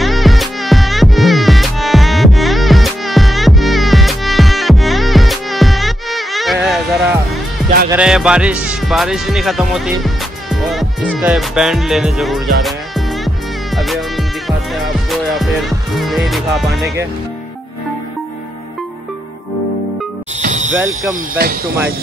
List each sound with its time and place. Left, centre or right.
0.0 s music: centre
7.9 s speech: centre
14.7 s music: centre
20.4 s a sound: right
20.7 s speech: centre
21.1 s speech: right